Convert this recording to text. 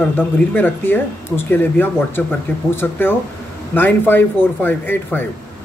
हरदम ग्रीन में रखती है, तो उसके लिए भी आप व्हाट्सएप करके पूछ सकते हो 954585।